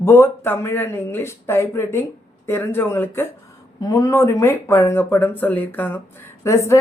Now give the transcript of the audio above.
Both Tamil and English typewriting தெரிஞ்சவங்களுக்கு முன்னுரிமை வழங்கப்படும் சொல்லியிருக்காங்க. ரெசிடென்ட்.